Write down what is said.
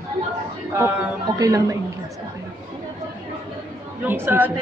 Okay lang na English. Okay lang. Yung sa